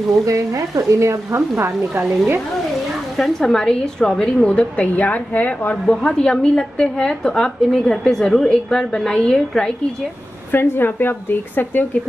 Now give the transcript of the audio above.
हो गए हैं, तो इन्हें अब हम बाहर निकालेंगे। फ्रेंड्स, हमारे ये स्ट्रॉबेरी मोदक तैयार है और बहुत यम्मी लगते हैं, तो आप इन्हें घर पे ज़रूर एक बार बनाइए, ट्राई कीजिए। फ्रेंड्स, यहाँ पे आप देख सकते हो कितना